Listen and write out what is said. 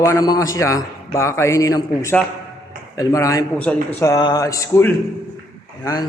Naman kasi siya, baka kainin ng pusa. Dahil maraming pusa dito sa school. Ayan.